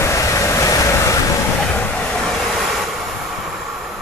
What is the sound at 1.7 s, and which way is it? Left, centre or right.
Train, left.